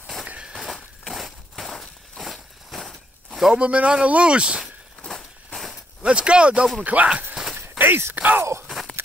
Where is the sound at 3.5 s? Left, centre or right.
Right.